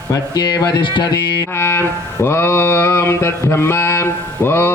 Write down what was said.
మధ్యేవ తిష్టతి. ఓం తద్బ్రహ్మ. ఓం.